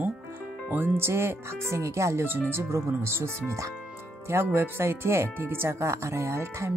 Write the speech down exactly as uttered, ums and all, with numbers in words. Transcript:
언제 학생에게 알려주는지 물어보는 것이 좋습니다. 대학 웹사이트에 대기자가 알아야 할 타임.